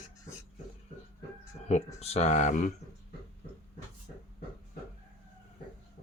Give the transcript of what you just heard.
63